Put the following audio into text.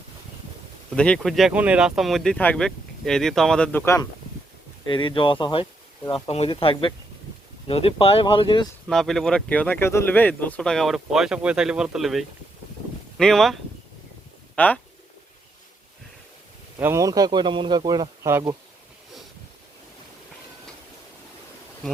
তো দেখি খুঁজছি এখন, এই রাস্তার মধ্যেই থাকবে। এইদিকে তো আমাদের দোকান, এইদিকে যাওয়া আসা হয়, এই রাস্তার মধ্যেই থাকবে। যদি পাই ভালো জিনিস, না পেলে পরে কেউ না কেউ তো নেবেই। 200 টাকা আবার পয়সা পয়সা থাকলে পরে তো নেবেই। নিয়ে মা, হ্যাঁ, মন খারাপ করে না, মন খারাপ করে না, রাখবো।